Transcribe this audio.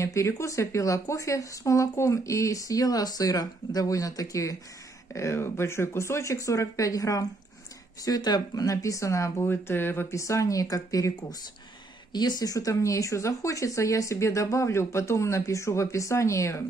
Перекус я пила кофе с молоком и съела сыра. Довольно-таки большой кусочек, 45 грамм. Все это написано будет в описании как перекус. Если что-то мне еще захочется, я себе добавлю, потом напишу в описании.